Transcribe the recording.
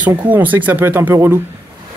Son cou, on sait que ça peut être un peu relou.